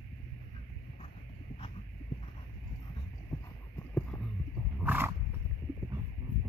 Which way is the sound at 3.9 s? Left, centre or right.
Centre.